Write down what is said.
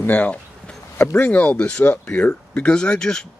Now, I bring all this up here because I just